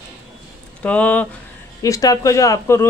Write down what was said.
तो इस टाइप का जो आपको रूम।